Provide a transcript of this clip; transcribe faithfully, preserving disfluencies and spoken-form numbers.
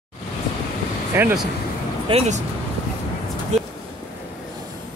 Anderson. Anderson.